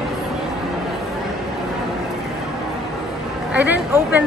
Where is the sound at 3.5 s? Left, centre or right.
Centre.